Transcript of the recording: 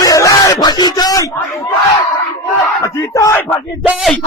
ফাঁসি চাই, ফাঁসি চাই, ফাঁসি চাই।